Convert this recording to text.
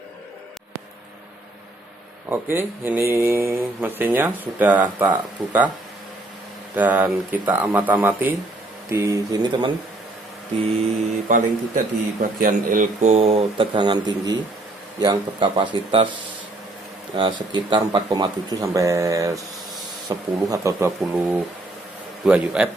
Oke, ini mesinnya sudah tak buka dan kita amat-amati di sini teman. Di paling tidak di bagian elko tegangan tinggi yang berkapasitas sekitar 4,7 sampai 10 atau 22 UF.